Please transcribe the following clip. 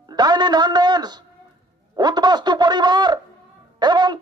Dining hundreds, উদ্বাস্তু পরিবার এবং।